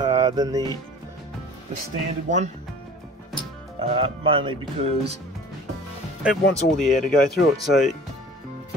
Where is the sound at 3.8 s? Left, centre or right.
Centre.